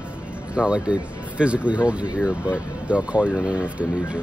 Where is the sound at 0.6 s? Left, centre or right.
Centre.